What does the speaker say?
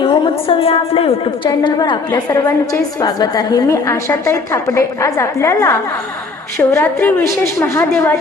ओम उत्सव या आपल्या यूट्यूब चॅनलवर आपल्या सर्वांचे स्वागत आहे. मी आशाताई थापडे. आज आपल्याला शिवरात्री विशेष महादेवा.